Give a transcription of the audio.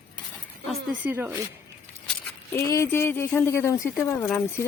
আস্তে ছিঁড়ো। এই যে এখান থেকে তুমি ছিঁড়তে পারবে না, আমি ছিঁড়ে।